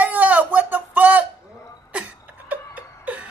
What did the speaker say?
Up? What the fuck?